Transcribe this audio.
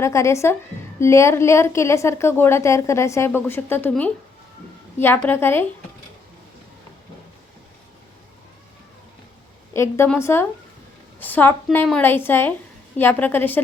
प्रकारे असं layer layer केल्यासारखं गोळा तयार करायचा आहे. बघू शकता तुम्ही या प्रकारे एकदम असं सॉफ्ट नाही मळायचं आहे. या प्रकारे असं.